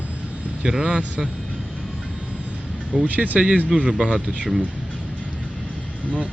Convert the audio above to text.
Тераса. Поучитися є дуже багато чому. Ну,